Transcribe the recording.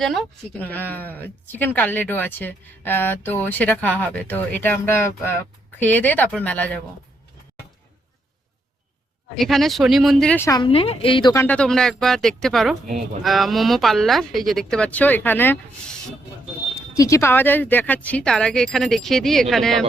যেন চিকেন কাটলেটও আছে, তো সেটা খাওয়া হবে। তো এটা আমরা খেয়ে দিয়ে তারপর মেলা যাব। এখানে শনি মন্দিরের সামনে এই দোকানটা তোমরা একবার দেখতে পারো, মোমো পার্লার। এই যে দেখতে পাচ্ছ, এখানে কি কি পাওয়া যায় দেখাচ্ছি, তার আগে এখানে দেখিয়ে দিই। এখানে।